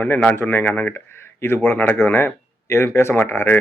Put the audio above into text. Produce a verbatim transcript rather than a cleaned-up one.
உடனே நான் சொன்னேன் எங்கள் அண்ணன்கிட்ட, இது போல் நடக்குதுன்னு, எதுவும் பேச மாட்றாரு.